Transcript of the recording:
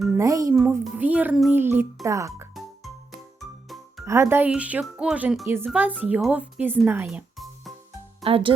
Неймовірний літак. Гадаю, що кожен із вас його впізнає. Адже